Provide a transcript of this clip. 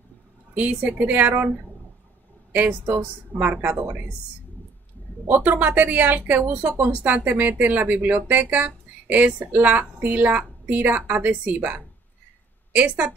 Y se crearon estos marcadores. Otro material que uso constantemente en la biblioteca es la tira adhesiva. Esta